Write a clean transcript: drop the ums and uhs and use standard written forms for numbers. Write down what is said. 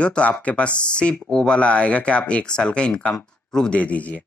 तो आपके पास सिर्फ वो वाला आएगा कि आप एक साल का इनकम प्रूफ दे दीजिए।